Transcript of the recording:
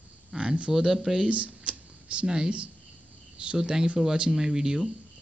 And for the price, it's nice. So thank you for watching my video.